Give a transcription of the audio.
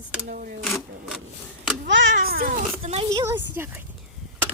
Два. Все, установилось. Дякую.